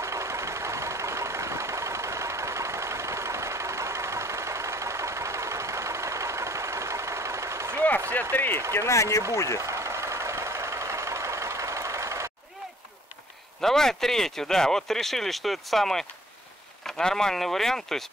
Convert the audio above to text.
Все, все три, кина не будет. Третью. Давай третью, да. Вот решили, что это самый нормальный вариант. То есть